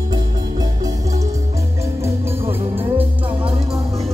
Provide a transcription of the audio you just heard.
Con arriba.